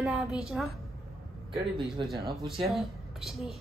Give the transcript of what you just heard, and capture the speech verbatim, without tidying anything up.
ना बीच ना। केड़ी बीच पर जाना पूछेआ नहीं? पिछली।